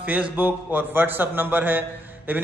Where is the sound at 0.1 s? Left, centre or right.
Right.